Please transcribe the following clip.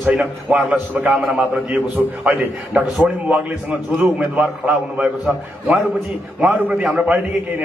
छैन, उहाँहरूलाई शुभकामना मात्र दिएको छु। अहिले डाक्टर स्वर्णिम वाग्लेसँग जो जो उम्मेद्वार खडा हुनुभएको छ उहाँहरूप्रति हाम्रो पार्टीकै केही।